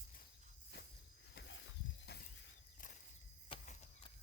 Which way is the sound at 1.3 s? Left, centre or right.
Left.